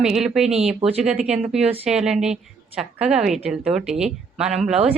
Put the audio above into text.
మిగిలిపోయిన ఈ పూజ గదికి ఎందుకు యూజ్ చేయాలండి? చక్కగా వీటితోటి మనం బ్లౌజ్.